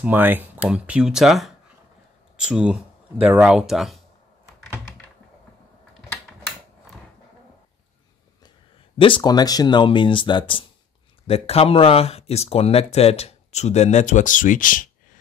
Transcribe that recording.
My computer to the router. This connection now means that the camera is connected to the network switch.